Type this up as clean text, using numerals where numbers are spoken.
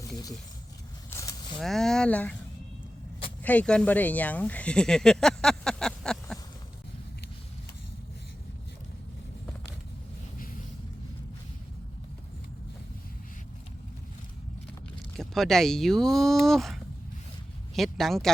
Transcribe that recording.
ดีๆ Voilà. ไคก่อนบ่ได้หยัง ก็พอได้อยู่ เห็ดหนังไก่